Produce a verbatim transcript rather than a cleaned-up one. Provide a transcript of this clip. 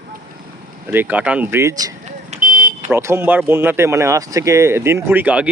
আর এই কাটান ব্রিজ প্রথমবার বন্যাতে, মানে আজ থেকে দিন কুড়ি আগে।